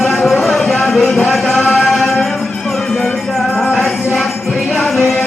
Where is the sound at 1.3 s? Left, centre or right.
Centre.